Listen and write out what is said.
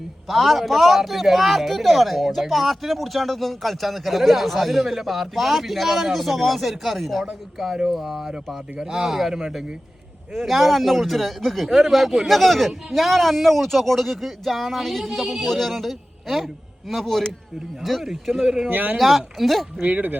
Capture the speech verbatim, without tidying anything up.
പാ- പാർട്ടി പാർട്ടിന്റെ അവിടെ ഇജ്ജ് പാർട്ടിനെ പിടിച്ചാണ്ട് കളിച്ചാൻ നിക്കല്ലേ. അതിലെ വല്ല പാർട്ടിക്കാരെനിക്ക് സ്വഭാവം ശരിക്കും അറിയില്ല. കൊടകുക്കാരോ ആരോ പാർട്ടിക്കാരോ ഞാൻ ഒരു കാര്യം പറയട്ടെങ്കിൽ ഞാൻ അന്നെ വിളിച്ചിട്ട് നിക്ക്. ഏറി പോയാ കൊല്ലും. നിക്ക് നിക്ക്. ഞാൻ അന്നെ വിളിച്ചോ കൊടുക്ക് ജാണാണെങ്കിൽ ഇതിന്റെ ഒപ്പം പോര് പറഞ്ഞിട്ട്. ഏ, എന്നാ പോര്. ഞാൻ വരും. ഇക്കെന്നാ വരുന്നത്? ഞാൻ എന്ത്? വീഡിയോ എടുക്കാം.